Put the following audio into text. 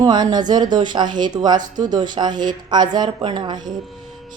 किंवा नजरदोष आहेत, वास्तुदोष आहेत, आजारपण आहेत.